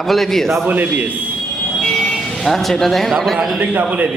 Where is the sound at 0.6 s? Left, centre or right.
Right.